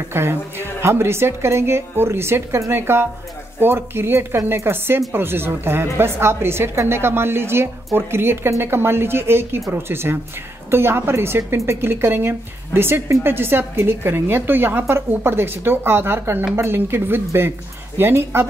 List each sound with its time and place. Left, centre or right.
0.1 s a woman's voice: right